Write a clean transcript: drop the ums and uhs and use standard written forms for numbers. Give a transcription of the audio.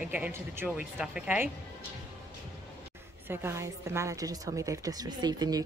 And get into the jewellery stuff, okay? So guys, the manager just told me they've just received the new